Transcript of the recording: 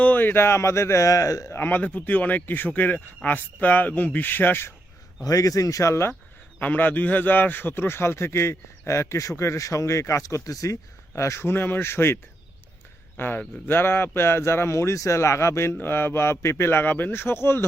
এটা আমাদের প্রতি অনেক কৃষকের আস্থা এবং বিশ্বাস হয়ে গেছে ইনশাআল্লাহ। আমরা 2017 সাল থেকে কৃষকের সঙ্গে কাজ করতেছি সুনামের সহিত। যারা যারা মরিচ লাগাবেন বা পেঁপে লাগাবেন, সকল।